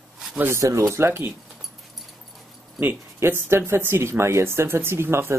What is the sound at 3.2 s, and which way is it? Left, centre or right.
Speech, right.